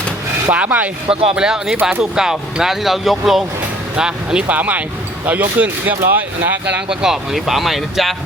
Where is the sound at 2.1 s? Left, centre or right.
Centre.